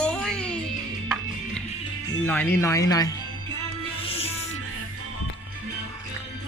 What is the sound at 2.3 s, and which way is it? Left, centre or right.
Speech, centre.